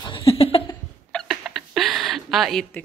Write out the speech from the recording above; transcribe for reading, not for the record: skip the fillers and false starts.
Ah, eat.